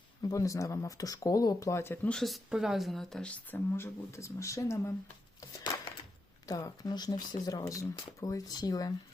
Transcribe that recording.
Або, не знаю, вам автошколу оплатять. Ну, щось пов'язано теж з цим може бути, з машинами. Так, ну ж не всі зразу полетіли.